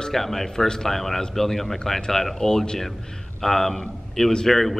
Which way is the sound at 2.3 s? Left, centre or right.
Left.